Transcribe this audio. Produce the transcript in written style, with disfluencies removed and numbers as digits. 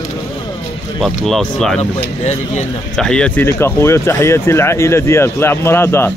تبارك الله والصلاة على النبي. ديالنا. تحياتي لك أخويا وتحياتي للعائلة ديالك، الله يعمرها دار.